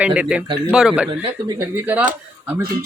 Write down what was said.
येते. खरेदीवर depend आहे. तुम्ही खरेदी करा, आम्ही तुमच्या.